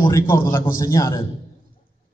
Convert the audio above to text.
Un ricordo da consegnare.